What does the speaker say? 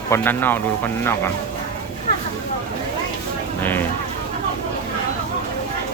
คนด้านนอกดูคนด้านนอกก่อน นี่